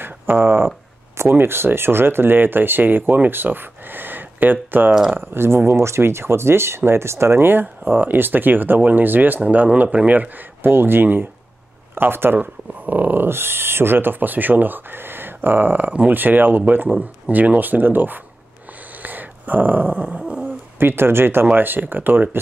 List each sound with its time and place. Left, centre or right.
0.0 s a sound: right
1.3 s speech: right
7.6 s speech: right
9.4 s speech: right
12.4 s speech: right
13.3 s speech: right
19.0 s a sound: right
20.4 s speech: right